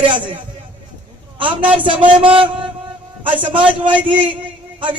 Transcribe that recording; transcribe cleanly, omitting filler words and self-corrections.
છે. આવનાર સમયમાં આ સમાજમાંથી આ.